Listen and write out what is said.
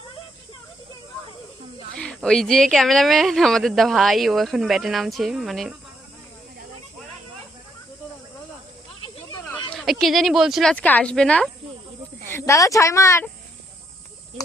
ওই যে ক্যামেরাম্যান আমাদের দা ভাই, ও এখন ব্যাটে নামছে। মানে কে জানি বলছিল আজকে আসবে না। দাদা ছয় মার।